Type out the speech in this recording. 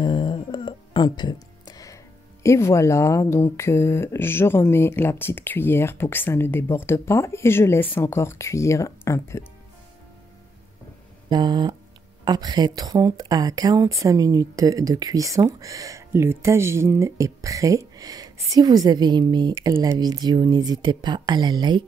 un peu. Et voilà, donc je remets la petite cuillère pour que ça ne déborde pas et je laisse encore cuire un peu. Là, après 30 à 45 minutes de cuisson, le tagine est prêt. Si vous avez aimé la vidéo, n'hésitez pas à la liker.